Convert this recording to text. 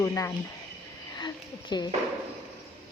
นาน โอเค